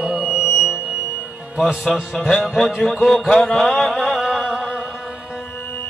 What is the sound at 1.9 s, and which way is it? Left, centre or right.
Music, centre.